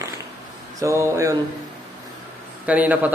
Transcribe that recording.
So, ayun. Kanina pa.